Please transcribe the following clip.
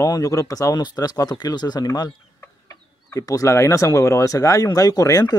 Yo creo que pesaba unos 3, 4 kilos ese animal. Y pues la gallina se enhueveró ese gallo, un gallo corriente.